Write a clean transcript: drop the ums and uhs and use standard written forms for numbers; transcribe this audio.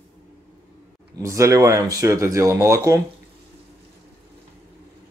Заливаем все это дело молоком.